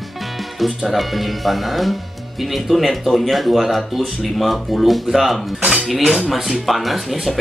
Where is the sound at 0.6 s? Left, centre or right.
Centre.